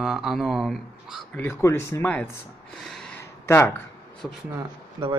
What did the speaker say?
Оно легко ли снимается. Так, собственно, давай.